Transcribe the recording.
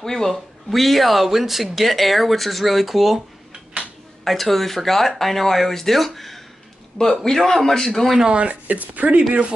We will. We went to get air, which was really cool. I totally forgot. I know I always do. But we don't have much going on. It's pretty beautiful.